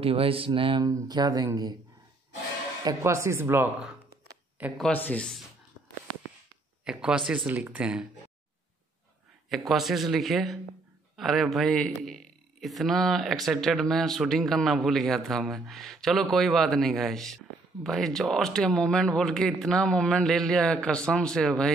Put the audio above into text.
Device name क्या देंगे? एक्वासिस block, एक्वासिस, एक्वासिस लिखते हैं, एक्वासिस लिखे। अरे भाई इतना एक्साइटेड मैं शूटिंग करना भूल गया था मैं। चलो कोई बात नहीं गाइस। भाई just a moment बोल के इतना मोमेंट ले लिया है कसम से भाई।